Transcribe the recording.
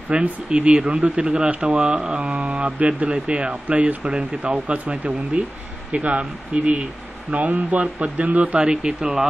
Friends, ఇది రెండు తెలుగు రాష్ట్ర అభ్యర్థులు అయితే అప్లై చేసుకోవడానికి అయితే అవకాశం అయితే ఉంది. ఇక ఇది నవంబర్ 18వ తారీఖు అయితే.